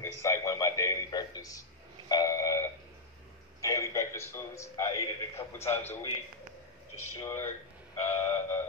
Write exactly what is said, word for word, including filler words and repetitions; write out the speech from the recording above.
It's like one of my daily breakfast, uh, daily breakfast foods. I eat it a couple times a week for sure. Uh,